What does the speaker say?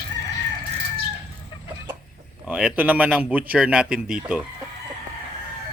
Oh, eto naman ang butcher natin dito.